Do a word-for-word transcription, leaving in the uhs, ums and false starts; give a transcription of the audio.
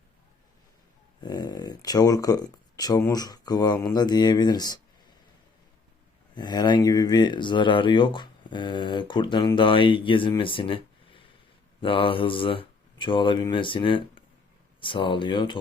E, çamur, çamur kıvamında diyebiliriz. Herhangi bir zararı yok. E, kurtların daha iyi gezinmesini, daha hızlı çoğalabilmesini sağlıyor.